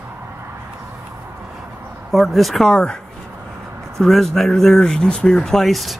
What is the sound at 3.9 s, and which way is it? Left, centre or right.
Speech, centre.